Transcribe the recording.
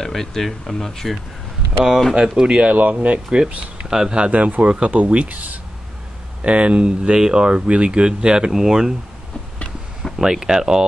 Right there, I'm not sure. I have ODI Longneck grips. I've had them for a couple of weeks and they are really good. They haven't worn like at all.